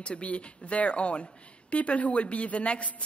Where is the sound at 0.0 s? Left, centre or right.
Left.